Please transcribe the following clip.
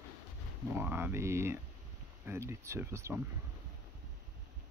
Nå er vi litt sør for stranden.